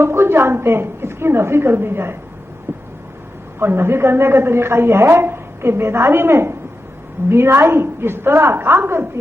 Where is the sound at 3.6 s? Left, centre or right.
Right.